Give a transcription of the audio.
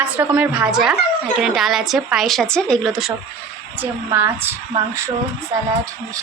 5 রকমের ভাজা, এখানে ডাল আছে, পায়েস আছে, এগুলো তো সব যে মাছ, মাংস, স্যালাড, মিষ্টি।